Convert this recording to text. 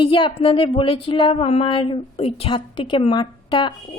এই যে আপনাদের বলেছিলাম আমার ওই ছাদ থেকে মাঠটা।